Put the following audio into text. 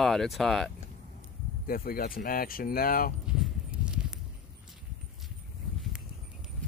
Hot, it's hot. Definitely got some action now.